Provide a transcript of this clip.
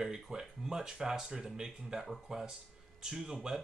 Very quick, much faster than making that request to the web.